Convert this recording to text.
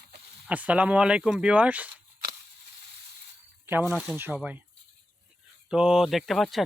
আসসালামু আলাইকুম ভিউয়ার্স, কেমন আছেন সবাই? তো দেখতে পাচ্ছেন।